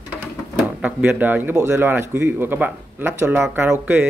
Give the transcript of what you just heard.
Đó, đặc biệt là những cái bộ dây loa này quý vị và các bạn lắp cho loa karaoke.